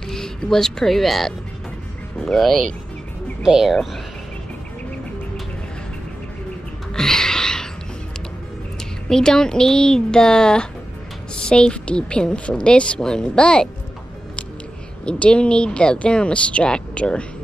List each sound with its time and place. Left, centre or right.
0.1 s speech: centre
3.4 s speech: centre
7.0 s a sound: centre
9.1 s a woman's voice: centre
15.0 s a woman's voice: left